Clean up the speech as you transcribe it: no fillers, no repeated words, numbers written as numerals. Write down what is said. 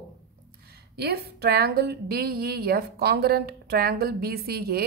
If triangle DEF congruent triangle BCA,